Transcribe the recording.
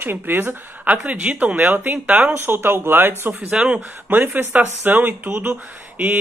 A empresa, acreditam nela, tentaram soltar o Glaidson, fizeram manifestação e tudo, e